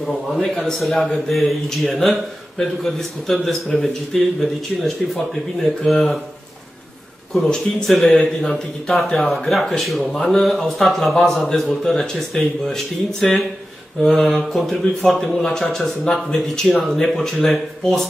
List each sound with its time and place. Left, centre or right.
0.0 s a man's voice: centre
7.3 s a man's voice: centre